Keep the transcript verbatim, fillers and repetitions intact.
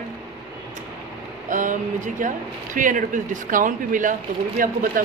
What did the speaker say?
आ, मुझे क्या three hundred rupees discount भी मिला, तो वो भी मैं आपको बता।